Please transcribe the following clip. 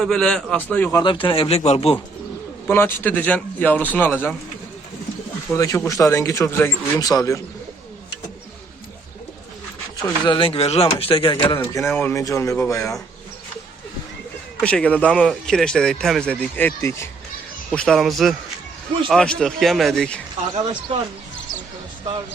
Böyle aslında yukarıda bir tane eblek var bu. Buna çift edeceksin, yavrusunu alacaksın. Buradaki kuşlar rengi çok güzel uyum sağlıyor. Çok güzel renk verir ama işte gel gelelim ki ne olmayınca olmuyor baba ya. Bu şekilde damı kireçledik, temizledik, ettik. Kuşlarımızı açtık, yemledik. Arkadaşlar. Arkadaşlar.